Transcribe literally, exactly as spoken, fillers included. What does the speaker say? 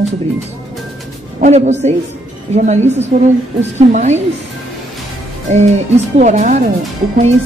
Sobre isso. Olha, vocês, jornalistas, foram os que mais é, exploraram o conhecimento.